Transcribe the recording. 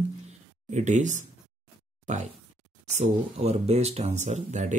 It is pi. So our best answer, that